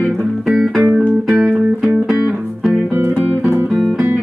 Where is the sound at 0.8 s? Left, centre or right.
Centre.